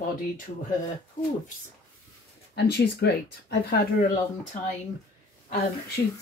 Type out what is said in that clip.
Body to her hooves. And she's great. I've had her a long time. She's